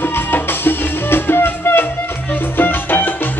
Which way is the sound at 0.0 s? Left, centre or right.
Left.